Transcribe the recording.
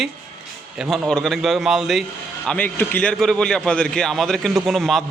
এবং অর্গানিকভাবে মাল দিই। আমি একটু ক্লিয়ার করে বলি আপনাদেরকে, আমাদের কিন্তু কোনো।